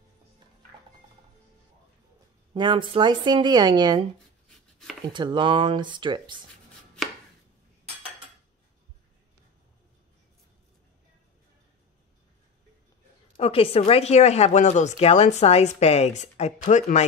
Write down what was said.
Now I'm slicing the onion into long strips. Okay, so right here I have one of those gallon-sized bags. I put my